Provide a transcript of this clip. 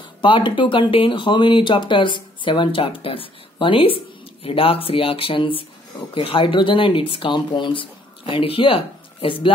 Part 2 contain how many chapters? 7 chapters. One is redox reactions, okay, hydrogen and its compounds, and here S.